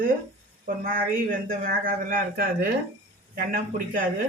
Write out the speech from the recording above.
ஒரு மாதிரி வெந்த வேகாதெல்லாம் இருக்காது, எண்ணெய் பிடிக்காது.